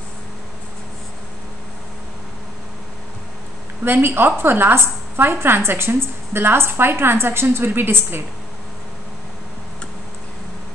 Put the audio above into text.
When we opt for last 5 transactions, the last 5 transactions will be displayed.